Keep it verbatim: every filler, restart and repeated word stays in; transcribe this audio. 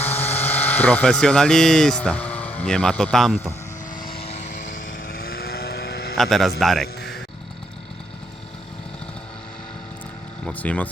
Profesjonalista. Nie ma to tamto. A teraz Darek. Mocniej, mocniej.